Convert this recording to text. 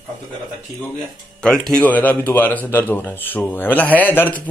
कल तो कह रहा था ठीक हो गया। कल ठीक हो गया था, अभी दोबारा से दर्द हो रहा है, शुरू हो गया। मतलब है दर्द।